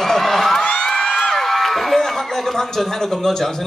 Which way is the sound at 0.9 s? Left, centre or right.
Centre.